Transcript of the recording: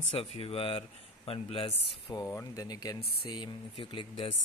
Of your OnePlus phone, then you can see if you click this.